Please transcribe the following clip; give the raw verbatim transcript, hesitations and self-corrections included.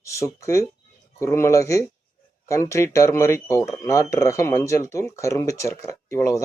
சுக்கு, குருமிளகு, country turmeric powder, நாட்டு ரக மஞ்சள் தூள், கரும்பு சர்க்கரை, இவ்வளவு தான்.